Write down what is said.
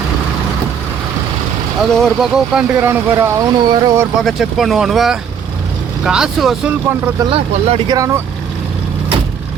அது ஒரு பக்கம் உட்காந்துக்கிறானு பாரு, அவனு வேறு ஒரு பக்கம் செக் பண்ணுவானுவ. காசு வசூல் பண்ணுறதெல்லாம் கொள்ள அடிக்கிறானு.